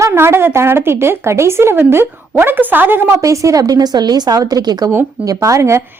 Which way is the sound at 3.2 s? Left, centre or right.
Right.